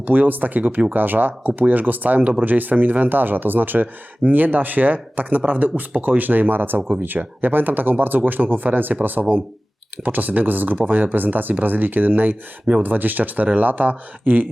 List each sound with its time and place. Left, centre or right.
0.0 s speech: right